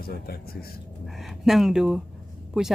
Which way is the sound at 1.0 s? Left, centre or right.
Centre.